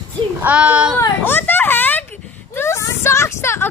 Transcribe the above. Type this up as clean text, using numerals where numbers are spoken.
What the heck? This is socks that.